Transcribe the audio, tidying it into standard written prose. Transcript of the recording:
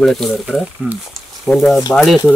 ಬೆಳೆ ಹಚ್ಚೋದಾರ ಸರ್, ಒಂದು ಬಾಳೆ ಹಚ್ಚೋದು.